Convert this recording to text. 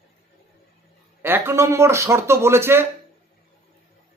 1 নম্বর শর্ত বলেছে।